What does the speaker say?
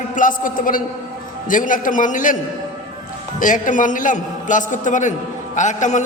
Plus করতে পারেন, যে কোনো একটা মান নিলেন, এই একটা মান নিলাম, প্লাস করতে পারেন, আর একটা মান।